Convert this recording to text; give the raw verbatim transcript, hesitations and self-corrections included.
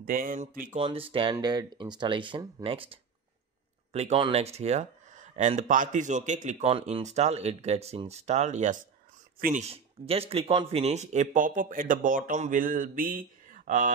Then click on the standard installation. Next, click on next here, and the path is okay. Click on install. It gets installed. Yes, finish. Just click on finish. A pop-up at the bottom will be uh,